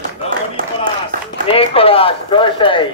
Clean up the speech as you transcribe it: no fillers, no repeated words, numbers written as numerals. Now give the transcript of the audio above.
Bravo Nicolas! Nicolas, dove sei?